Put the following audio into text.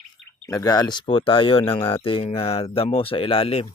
Nag-aalis po tayo ng ating damo sa ilalim.